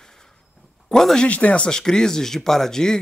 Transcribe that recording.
Quando a gente tem essas crises de paradigma,